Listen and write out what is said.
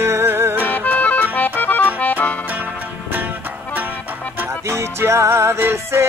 La dicha del